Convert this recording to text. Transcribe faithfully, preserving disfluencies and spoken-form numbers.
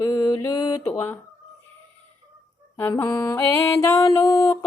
Bự lư tua mong em đâu nu.